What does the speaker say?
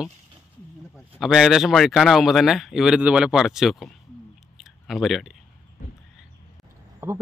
അപ്പോൾ ഏകദേശം പഴുക്കാനാവുമ്പോൾ തന്നെ ഇവരിതുപോലെ പറിച്ച് വെക്കും. ആണ് പരിപാടി. അപ്പോൾ.